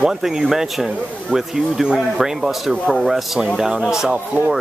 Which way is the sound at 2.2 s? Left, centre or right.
Centre.